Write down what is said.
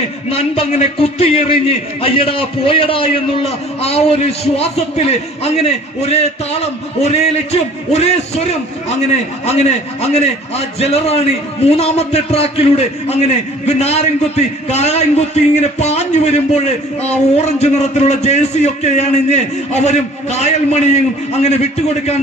നൻപങ്ങനെ കുത്തിയെറിഞ്ഞ് അയ്യടാ പോയടാ എന്നുള്ള ആ ഒരു ശ്വാസത്തില് അങ്ങനെ ഒരേ താളം, ഒരേ ലക്ഷ്യം, ഒരേ സ്വരം, അങ്ങനെ അങ്ങനെ അങ്ങനെ ആ ജലറാണി മൂന്നാമത്തെ ട്രാക്കിലൂടെ അങ്ങനെ നാരംകുത്തി കായംകുത്തി ഇങ്ങനെ പാഞ്ഞു വരുമ്പോൾ ആ ഓറഞ്ച് നിറത്തിലുള്ള ജേഴ്സിയൊക്കെ അണിഞ്ഞ് അവരും കായൽമണിയും അങ്ങനെ വിട്ടുകൊടുക്കാൻ.